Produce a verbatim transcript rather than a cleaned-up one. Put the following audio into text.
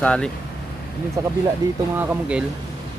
Sali. And then sa kabila dito mga kamukil,